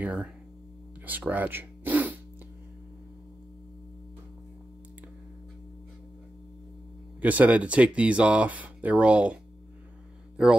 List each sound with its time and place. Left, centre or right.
0.0 s speech: centre
1.0 s a sound: right
7.2 s speech: centre